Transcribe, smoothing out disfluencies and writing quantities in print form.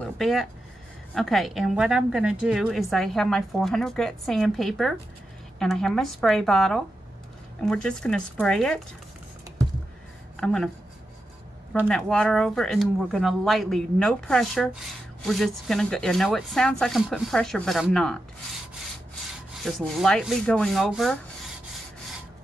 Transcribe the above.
Little bit. Okay, and what I'm going to do is I have my 400 grit sandpaper and I have my spray bottle, and we're just going to spray it. I'm going to run that water over, and then we're going to lightly, no pressure, we're just going to go, I know it sounds like I'm putting pressure, but I'm not. Just lightly going over.